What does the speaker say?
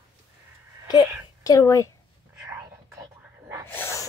Get away. Try to take my mask.